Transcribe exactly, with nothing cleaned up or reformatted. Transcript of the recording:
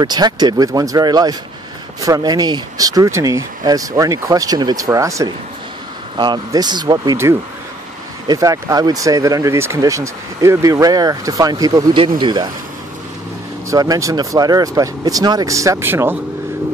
Protected with one's very life from any scrutiny as or any question of its veracity. Um, this is what we do. In fact, I would say that under these conditions, it would be rare to find people who didn't do that. So I've mentioned the flat earth, but it's not exceptional.